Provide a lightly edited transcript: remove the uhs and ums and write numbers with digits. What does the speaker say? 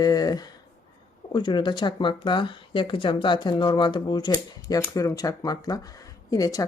Ucunu da çakmakla yakacağım. Zaten normalde bu ucu hep yakıyorum çakmakla. Yine